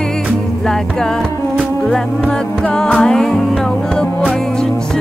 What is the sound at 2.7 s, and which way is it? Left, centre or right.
Music, centre.